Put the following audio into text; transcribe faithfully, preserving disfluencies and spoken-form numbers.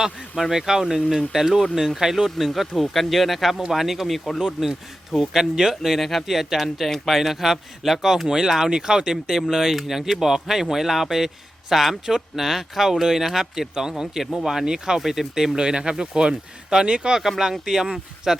มันไปเข้าหนึ่งหนึ่งแต่รูดหนึ่งใครรูดหนึ่งก็ถูกกันเยอะนะครับ เมื่อวานนี้ก็มีคนรูดหนึ่งถูกกันเยอะเลยนะครับ ที่อาจารย์แจงไปนะครับ แล้วก็หวยลาวนี่เข้าเต็มๆเลย อย่างที่บอกให้หวยลาวไป สาม ชุดนะเข้าเลยนะครับ เจ็ดสองสองเจ็ด เมื่อวานนี้เข้าไปเต็มๆเลยนะครับ ทุกคน ตอนนี้ก็กำลังเตรียมสถ